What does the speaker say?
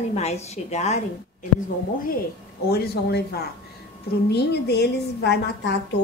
Animais chegarem, eles vão morrer. Ou eles vão levar pro ninho deles e vai matar